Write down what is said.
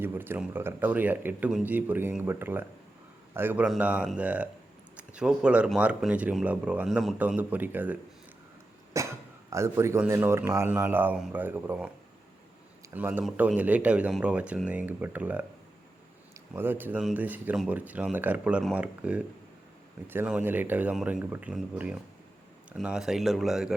பொரிச்சிடும் bro. கரெக்டாக ஒரு 8 குஞ்சு பொரிக்கும் இன்குபேட்டரில். அதுக்கப்புறம் அந்த சிவப்பு கலர் மார்க் பண்ணி வச்சுருக்கோம்ல ப்ரோ, அந்த முட்டை வந்து பொரிக்காது. அது பொரிக்க வந்து என்ன ஒரு 4 நாள் ஆகும் ப்ரோ. அதுக்கப்புறம் நம்ம அந்த முட்டை கொஞ்சம் லேட்டாகவே தான் ப்ரோ வச்சுருந்தேன் இன்குபேட்டரில். மொதல் வச்சது வந்து சீக்கிரம் பொரிச்சிடும் அந்த கருப்பு கலர் மார்க்கு. மிச்சம்லாம் கொஞ்சம் லேட்டாகவே தான் ப்ரோ இன்குபேட்டரில் வந்து பொரியும். நான் சைடில் உள்ள அதுக்கு.